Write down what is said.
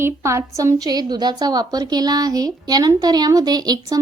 5 चमचे दुधाचा वापर केला आहे. यानंतर यामध्ये 1 चमचा.